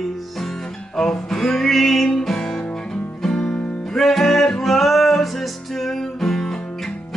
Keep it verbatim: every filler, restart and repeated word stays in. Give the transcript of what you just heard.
Of green, red roses too.